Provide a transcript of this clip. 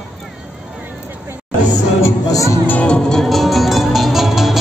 Salvación.